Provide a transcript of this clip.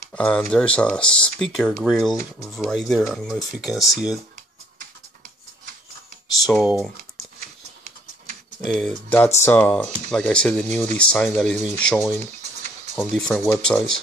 And there's a speaker grill right there. I don't know if you can see it. So that's like I said, the new design that is being showing on different websites.